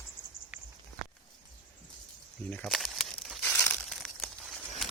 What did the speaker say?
นี่นะครับ